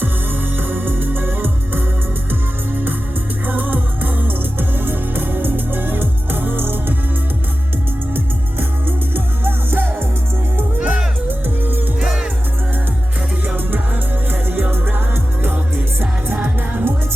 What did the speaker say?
แค่จะยอมรับแค่จะยอมรับก็เปลี่ยนสถานะหัว